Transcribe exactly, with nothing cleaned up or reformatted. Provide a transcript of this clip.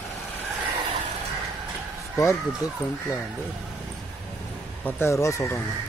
Square feet ஃப்ரண்ட்டில் வந்து பத்தாயிரரூவா சொல்கிறாங்க.